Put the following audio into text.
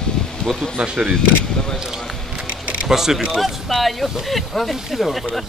Бо тут наше рідне. Спасибі, хлопці. Знаю. А звідки ви мене?